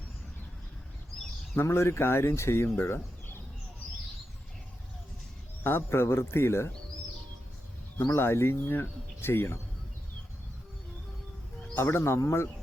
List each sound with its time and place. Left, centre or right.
1.7 s a man's voice: left
2.7 s chicken: left
5.6 s a man's voice: left
8.1 s speech: left
11.8 s a man's voice: left